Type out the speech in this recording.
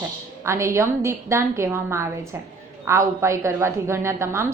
છે. આને યમ દીપદાન કહેવામાં આવે છે. આ ઉપાય કરવાથી ઘરના તમામ